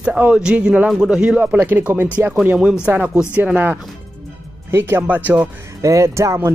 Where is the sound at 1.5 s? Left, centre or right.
Right.